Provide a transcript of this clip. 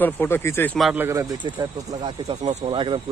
Photo खींचे, smart लग रहे हैं। देखिए कैप टोप लगा के, चश्मा वश्मा लगा के एकदम।